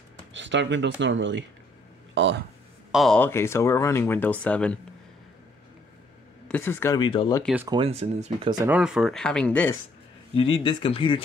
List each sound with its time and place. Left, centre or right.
0.3 s speech: right
2.9 s speech: centre
6.4 s speech: centre
7.6 s speech: right
8.6 s speech: centre
10.3 s speech: left